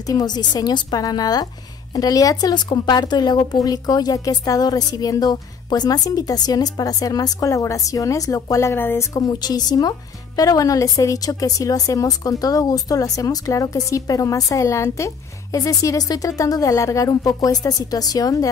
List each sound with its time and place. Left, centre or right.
0.0 s a woman's voice: left
8.7 s speech: left
9.1 s a woman's voice: left
15.5 s a woman's voice: left